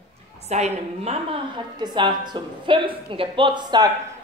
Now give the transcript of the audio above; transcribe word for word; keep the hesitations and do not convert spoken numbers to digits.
Seine Mama hat gesagt, zum fünften Geburtstag.